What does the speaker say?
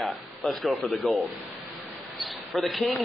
Let's go for the gold. For the king